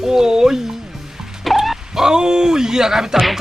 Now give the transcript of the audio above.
โอ้ย เอ้าเหี้ยกลายเป็นตัดรอง